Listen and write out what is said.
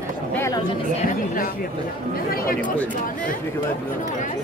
Välorganiserat och bra. Vi har inga gårdsbanor.